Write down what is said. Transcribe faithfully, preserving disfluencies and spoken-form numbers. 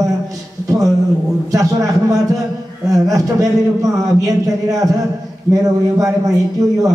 चासो राख्नु भएको छ। राष्ट्रव्यापी रूपमा अभियान चलिरहेछ। मेरो यो बारेमा यति हो। यो।